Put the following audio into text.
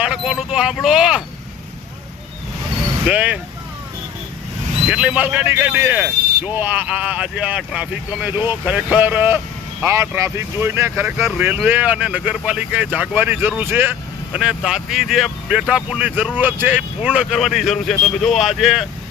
બાળકોનું તો સાંભળો. જય કેટલી માલગાડી કાઢી? જો આજે આ ટ્રાફિક તમે જો, ખરેખર આ ટ્રાફિક જોઈને ખરેખર રેલવે અને નગરપાલિકાએ જાગવાની જરૂર છે અને તાતી જે બેઠા પુલની જરૂરત છે એ પૂર્ણ કરવાની જરૂર છે. તમે જો આજે.